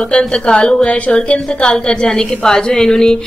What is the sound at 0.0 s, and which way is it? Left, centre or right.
A woman's voice, left.